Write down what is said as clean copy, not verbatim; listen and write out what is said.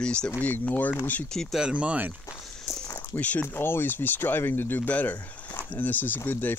That we ignored, we should keep that in mind. We should always be striving to do better, and this is a good day.